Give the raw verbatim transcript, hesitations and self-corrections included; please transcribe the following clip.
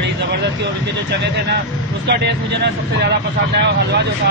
ज़बरदस्त थी और उनके जो चने थे ना उसका टेस्ट मुझे ना सबसे ज़्यादा पसंद आया। और हलवा जो था।